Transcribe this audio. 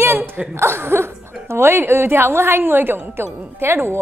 Thôi, ừ thì áo mưa hai người kiểu kiểu thế là đủ.